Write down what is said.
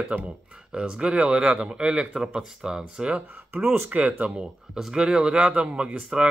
Этому сгорела рядом электроподстанция, плюс к этому сгорел рядом магистральный.